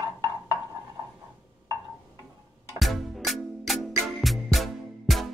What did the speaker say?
(no speech)